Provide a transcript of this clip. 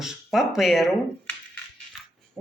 Паперу.